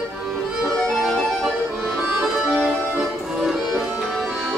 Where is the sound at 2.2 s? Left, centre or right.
Centre.